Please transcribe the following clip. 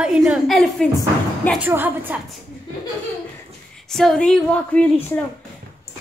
In the elephant's natural habitat. So they walk really slow.